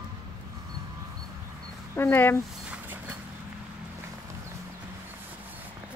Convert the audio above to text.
Men.